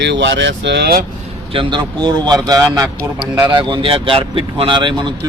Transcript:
वाऱ्यासह चंद्रपूर, वर्धा, नागपूर, भंडारा, गोंदिया गारपीट होणार आहे म्हणून.